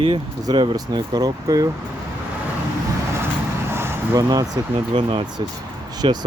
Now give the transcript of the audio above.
З реверсною коробкою 12 на 12. Ще.